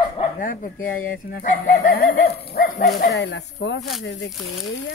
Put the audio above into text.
¿verdad? Porque ella ya es una señora grande. Y otra de las cosas es de que ella